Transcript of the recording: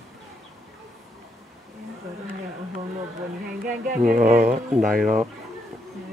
红萝卜，你看，你看，你看，来了。